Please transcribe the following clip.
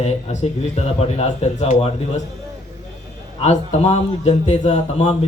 आहे असे गिरीशदादा पाटील, आज त्यांचा वाढदिवस. आज तमाम जनतेचा, तमाम.